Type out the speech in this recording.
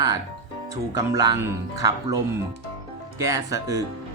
ติ ชูกำลัง ขับลม แก้สะอึก